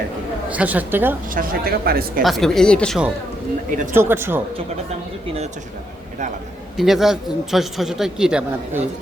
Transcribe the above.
আর কি। 760 টাকা। 760 টাকা per square. 5 square, এটা সহ? এটা চৌকাট সহ? চৌকাটার দাম হচ্ছে 3600 টাকা, এটা আলাদা। 3600 টাকা কি এটা মানে?